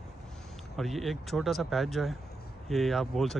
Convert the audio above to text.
और ये एक छोटा सा पैच जो है ये आप बोल सकते।